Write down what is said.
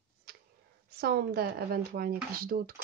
Sondę, ewentualnie jakiś dłutko.